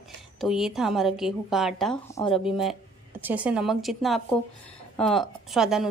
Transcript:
तो ये था हमारा गेहूं का आटा। और अभी मैं अच्छे से नमक जितना आपको स्वादानुसार।